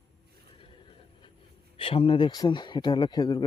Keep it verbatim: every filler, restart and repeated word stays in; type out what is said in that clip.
সামনে দেখছেন, এটা হলো খেজুর।